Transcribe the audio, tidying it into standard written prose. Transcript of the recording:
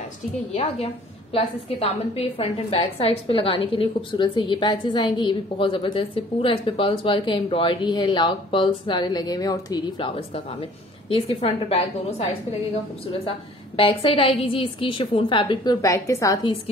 ठीक है, ये आ गया। प्लस इसके दामन पे front end back sides पे लगाने के लिए खूबसूरत से ये पैचेस आएंगे, ये भी बहुत जबरदस्त है। पूरा इस पे पर्ल्स वर्क है, एम्ब्रॉयडरी है, लाख पर्ल्स सारे लगे हुए हैं और 3D flowers का काम है। ये इसके फ्रंट और बैक दोनों साइड्स पे लगेगा खूबसूरत सा। बैक साइड आएगी जी इसकी शिफॉन फैब्रिक पे और बैक के साथ ही इसकी।